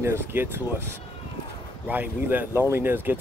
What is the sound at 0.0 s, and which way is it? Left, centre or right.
Speech, right.